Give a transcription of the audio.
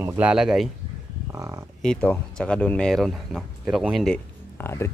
Maglalagay, ito, tsaka doon meron, no? Pero kung hindi,